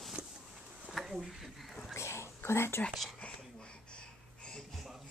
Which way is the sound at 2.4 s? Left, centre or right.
Left.